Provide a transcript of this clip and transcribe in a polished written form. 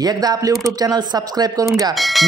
एकदा आपले YouTube channel subscribe करून घ्या.